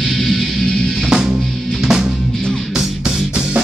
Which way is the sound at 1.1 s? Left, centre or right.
Centre.